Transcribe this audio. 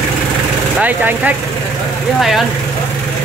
Đây cho anh khách với Hoài Ân.